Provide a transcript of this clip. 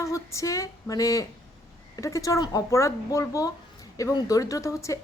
হচ্ছে মানে এটাকে চরম অপরাধ বলবো, এবং দরিদ্রতা হচ্ছে।